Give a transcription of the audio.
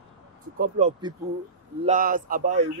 To a couple of people last about a week.